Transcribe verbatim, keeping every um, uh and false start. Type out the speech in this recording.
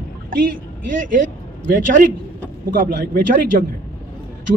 कि ये एक वैचारिक मुकाबला, एक वैचारिक जंग है।